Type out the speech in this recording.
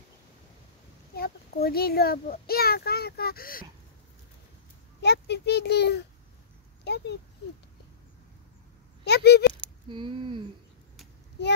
Ya kuli lobo. Ya kaka. Ya pipili. Ya pipi. Ya pipi. Ya.